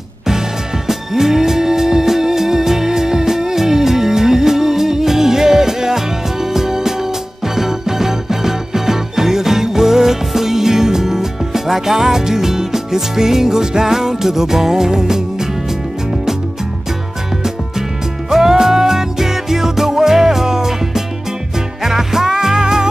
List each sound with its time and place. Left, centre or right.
0.8 s music: centre
18.3 s music: centre